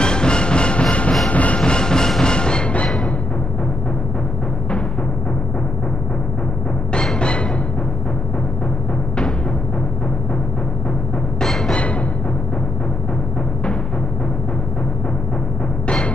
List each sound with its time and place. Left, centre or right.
0.0 s music: centre
1.6 s music: centre
7.2 s music: left
11.4 s timpani: centre